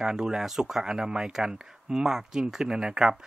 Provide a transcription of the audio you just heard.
การดูแลสุขอนามัยกันมากยิ่งขึ้นนะครับ